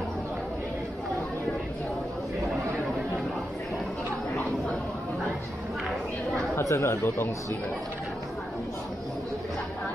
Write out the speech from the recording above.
它真的很多东西呢。